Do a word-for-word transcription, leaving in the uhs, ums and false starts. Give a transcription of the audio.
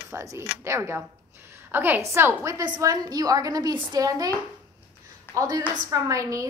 Fuzzy. There we go. Okay, so with this one, you are gonna be standing. I'll do this from my knees.